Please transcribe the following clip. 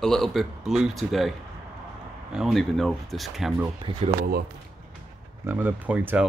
A little bit blue today. I don't even know if this camera will pick it all up. And I'm going to point out